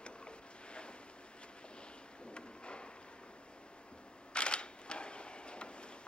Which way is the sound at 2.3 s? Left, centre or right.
Left.